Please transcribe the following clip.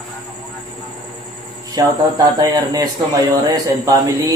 Shoutout Tatay Ernesto Mayores and family.